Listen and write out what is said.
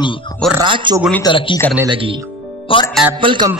और रात चौगुनी तरक्की करने लगी और एप्पल कंपनी।